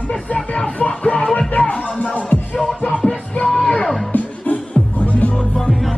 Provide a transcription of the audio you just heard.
Me say me a fuck around with them. Shoot up his girl.